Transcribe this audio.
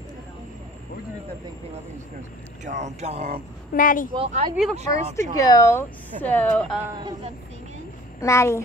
What would you do if that thing came up and just goes, jump, jump? Maddie. Well, I'd be the first to go, so, Maddie.